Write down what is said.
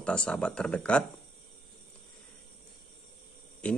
Sahabat terdekat. Ini.